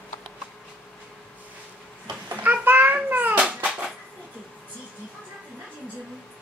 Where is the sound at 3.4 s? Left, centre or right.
Centre.